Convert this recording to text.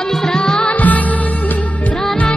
ស្រឡាញ់ស្រឡាញ់។